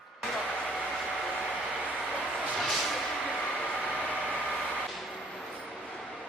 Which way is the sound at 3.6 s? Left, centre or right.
Left.